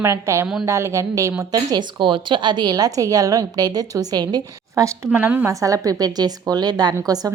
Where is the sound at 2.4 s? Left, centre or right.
Right.